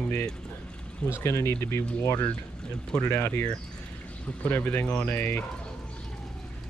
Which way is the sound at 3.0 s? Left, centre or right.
Left.